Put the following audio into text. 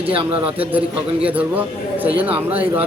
যে আমরা রথের দড়ি কখন গিয়ে ধরবো, সেই জন্য আমরা এই রথ।